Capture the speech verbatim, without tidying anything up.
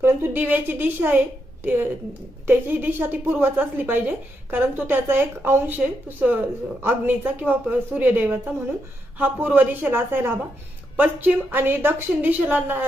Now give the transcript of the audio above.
परंतु दिव्याची दिशा आहे त्याची दिशा ती पूर्वच असली पाहिजे, कारण तो त्याचा एक अंश आहे अग्नीचा किंवा सूर्यदेवाचा, म्हणून हा पूर्व दिशेला असायला हवा. पश्चिम आणि दक्षिण दिशेला.